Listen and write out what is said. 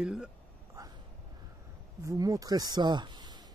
Vous montrer ça.